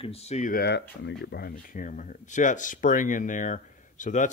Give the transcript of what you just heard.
You can see that. Let me get behind the camera here. See that spring in there? So that's